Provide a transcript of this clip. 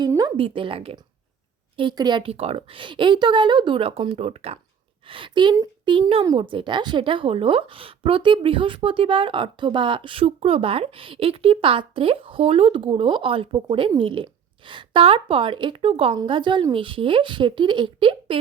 চিহ্ন দিতে লাগে। এই ক্রিয়াটি করো। এই তো গেল দুরকম টোটকা। তিন নম্বর যেটা, সেটা হলো প্রতি বৃহস্পতিবার অথবা শুক্রবার একটি পাত্রে হলুদ গুঁড়ো অল্প করে নিলে, তারপর একটু গঙ্গা জল মিশিয়ে সেটির একটি